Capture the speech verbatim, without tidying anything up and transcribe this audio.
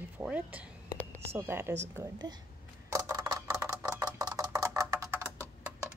For it, so that is good.